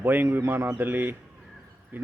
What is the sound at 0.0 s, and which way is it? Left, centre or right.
A man's voice, right.